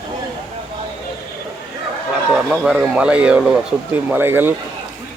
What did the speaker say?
பார்த்து வரணும். பாருங்க, மலை எவ்வளோ சுற்றி மலைகள்.